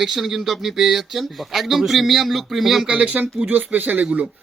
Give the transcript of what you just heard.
Collection কিন্তু আপনি পেয়ে যাচ্ছেন, একদম premium look, premium collection, পুজো স্পেশাল এগুলো।